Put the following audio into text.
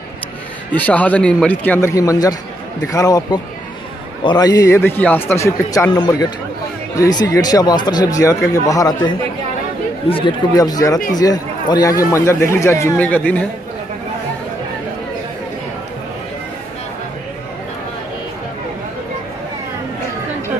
ये शाहजहानी मस्जिद के अंदर की मंजर दिखा रहा हूँ आपको। और आइए ये देखिए आस्ताना शरीफ के 4 नंबर गेट, ये इसी गेट से आप आस्ताना शरीफ ज़ियारत करके बाहर आते हैं। इस गेट को भी आप ज़ियारत कीजिए और यहाँ के मंजर देख लीजिए। आज जुम्मे का दिन है।